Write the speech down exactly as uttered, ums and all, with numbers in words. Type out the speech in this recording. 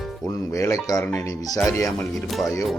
உன் வேலைக்காரனை நீ விசாரியாமல் இருப்பாயோ?